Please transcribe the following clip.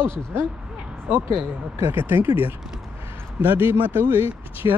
Houses, huh? Yes. Okay, thank you, dear. دا دې ماته ووایي چې.